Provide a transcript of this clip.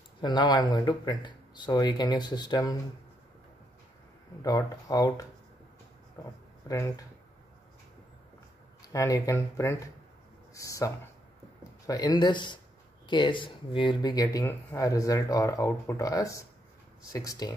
So now I'm going to print. So you can use system dot out dot print, and you can print sum. So in this case we will be getting a result or output as 16.